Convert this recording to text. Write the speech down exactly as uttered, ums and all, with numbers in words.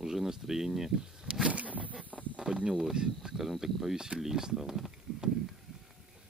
Уже настроение поднялось, скажем так, повеселее стало.